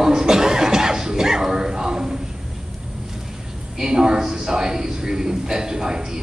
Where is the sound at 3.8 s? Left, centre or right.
Centre.